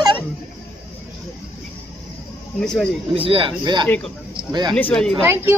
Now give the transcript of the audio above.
निस्वा जी। भैया भैया। एक भैया। निस्वा जी। Thank you.